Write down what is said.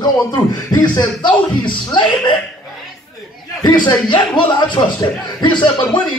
Going through. He said, though he slay me, he said, yet will I trust him. He said, but when he